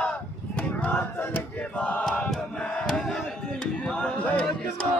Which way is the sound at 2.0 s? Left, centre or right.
Centre.